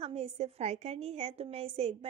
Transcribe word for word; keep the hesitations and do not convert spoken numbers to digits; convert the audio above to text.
हमें इसे फ्राई करनी है, तो मैं इसे एक बार।